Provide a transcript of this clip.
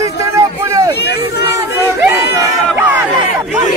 Napolje!